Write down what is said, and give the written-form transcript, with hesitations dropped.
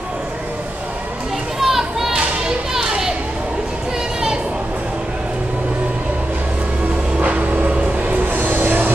Shake it off, Riley. You got it. You can do this.